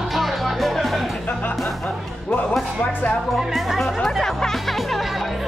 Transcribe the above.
What's wax apple? What's a wax?